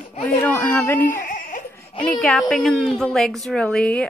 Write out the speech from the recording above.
We don't have any gapping in the legs really.